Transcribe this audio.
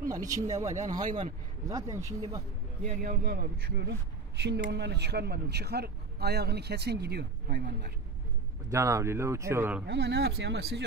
Bunların içinde var yani hayvan. Zaten şimdi bak diğer yavrular var, uçuruyorum. Şimdi onları çıkarmadım. Çıkar ayağını kesen gidiyor hayvanlar. Can havliyle uçuyorlar. Evet. Ama ne yapsın ama sıcak.